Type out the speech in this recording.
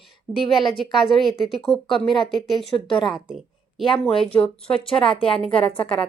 दिव्याला जी काजळी येते ती खूप कमी राहते, तेल शुद्ध राहते. यामुळे ज्योत स्वच्छ राहते आणि घरात सकारात्मक.